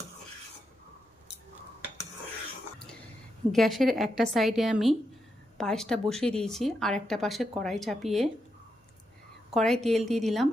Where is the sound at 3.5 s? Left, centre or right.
Centre.